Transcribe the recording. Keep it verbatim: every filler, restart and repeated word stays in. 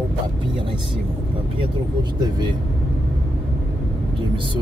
O Papinha lá em cima. O Papinha trocou de T V. De emissora.